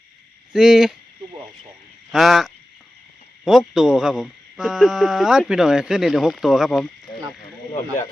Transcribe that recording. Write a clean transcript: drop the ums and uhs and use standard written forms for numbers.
สี่ ห้า หกตัวครับผม ป๊าด พี่น้องเอ้ย คืนนี้ได้หกตัวครับผม รอบแรก